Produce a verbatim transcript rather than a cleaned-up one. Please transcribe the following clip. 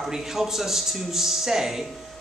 Helps us to say